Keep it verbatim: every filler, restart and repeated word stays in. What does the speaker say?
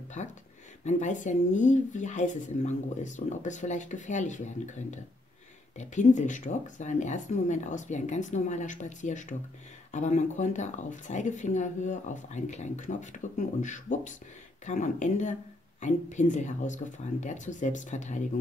Gepackt. Man weiß ja nie, wie heiß es im Mango ist und ob es vielleicht gefährlich werden könnte. Der Pinselstock sah im ersten Moment aus wie ein ganz normaler Spazierstock, aber man konnte auf Zeigefingerhöhe auf einen kleinen Knopf drücken und schwupps kam am Ende ein Pinsel herausgefahren, der zur Selbstverteidigung